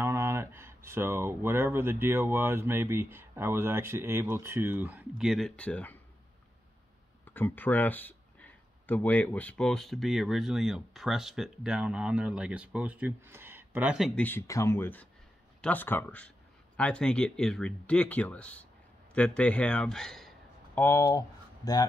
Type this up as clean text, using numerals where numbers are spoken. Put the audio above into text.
On it. So whatever the deal was, maybe I was actually able to get it to compress the way it was supposed to be originally, you know, press fit down on there like it's supposed to. But I think they should come with dust covers. I think it is ridiculous that they have all that.